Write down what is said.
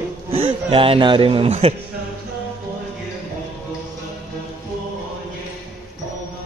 Yeah, I now remember.